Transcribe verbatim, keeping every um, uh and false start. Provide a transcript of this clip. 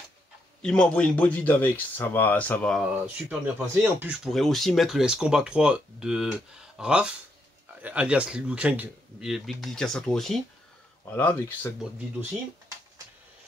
Il m'a envoyé une boîte vide avec, ça va, ça va super bien passer. En plus, je pourrais aussi mettre le S-Combat trois de Raph, alias Liu Kang, big dédicace à toi aussi. Voilà, avec cette boîte vide aussi.